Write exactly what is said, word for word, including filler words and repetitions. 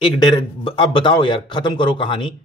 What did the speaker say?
एक डायरेक्ट, अब बताओ यार, खत्म करो कहानी।